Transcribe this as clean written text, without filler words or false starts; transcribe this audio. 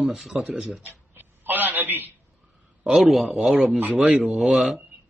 من الثقات الأثبات. قال عن أبيه. عروة، وعروة بن الزبير وهو.